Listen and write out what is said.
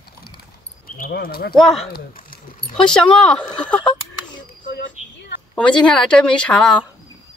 哇，好香哦！我们今天来摘莓茶了。